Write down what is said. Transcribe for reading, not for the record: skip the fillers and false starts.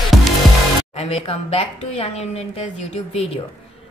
And welcome back to Young Inventors YouTube video.